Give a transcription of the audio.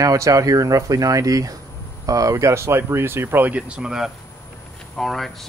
Now it's out here in roughly 90. We got a slight breeze, so you're probably getting some of that. All right.